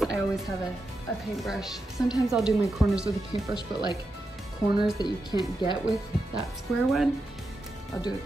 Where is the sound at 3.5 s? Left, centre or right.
Centre.